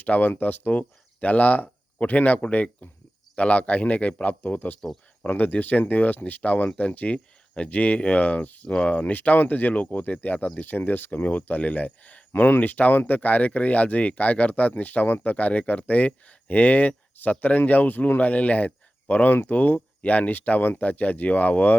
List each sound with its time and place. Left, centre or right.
0.0 s speech: left
9.1 s speech: left
12.3 s a man's voice: left